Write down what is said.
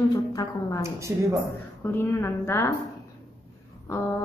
좋다 건강에. 12번. 우리는 안다.